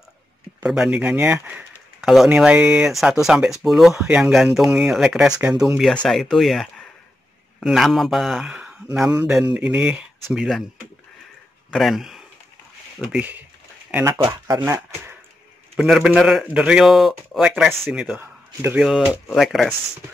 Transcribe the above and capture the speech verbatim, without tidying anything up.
Perbandingannya kalau nilai satu sampai sepuluh yang gantung leg rest gantung biasa itu ya enam apa enam, dan ini sembilan. Keren. Lebih enak lah karena bener-bener the real leg rest ini tuh. The real leg rest.